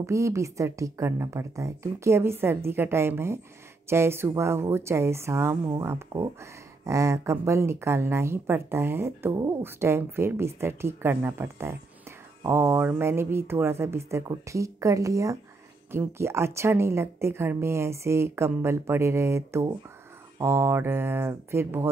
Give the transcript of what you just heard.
भी बिस्तर ठीक करना पड़ता है, क्योंकि अभी सर्दी का टाइम है, चाहे सुबह हो चाहे शाम हो, आपको कंबल निकालना ही पड़ता है। तो उस टाइम फिर बिस्तर ठीक करना पड़ता है। और मैंने भी थोड़ा सा बिस्तर को ठीक कर लिया, क्योंकि अच्छा नहीं लगते घर में ऐसे कंबल पड़े रहे तो। और फिर बहुत।